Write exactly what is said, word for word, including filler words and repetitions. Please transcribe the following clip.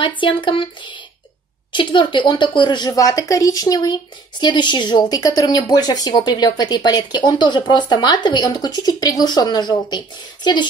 Оттенком. Четвертый, он такой рыжевато-коричневый. Следующий желтый, который мне больше всего привлек в этой палетке. Он тоже просто матовый, он такой чуть-чуть приглушенно желтый. Следующий.